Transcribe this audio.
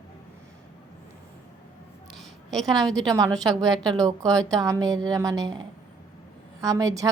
এখানে আমি দুটো মানুষ রাখবো, একটা লোক হয়তো আমের ঝাঁক।